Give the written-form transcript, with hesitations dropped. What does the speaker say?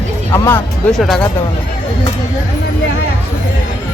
আম্মা 200 টাকা দেবেন।